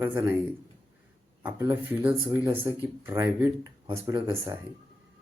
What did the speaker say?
नाही. आपल्याला फीलच होईल असं की प्रायव्हेट हॉस्पिटल कसं आहे.